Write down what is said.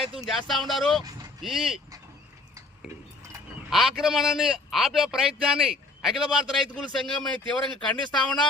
ప్రయత్నం చేస్తూ ఉన్నారు. ఈ ఆక్రమణని ఆపే ప్రయత్నాన్ని అఖిల భారత రైతు కూలీ సంఘం తీవ్రంగా ఖండిస్తా ఉన్నాం.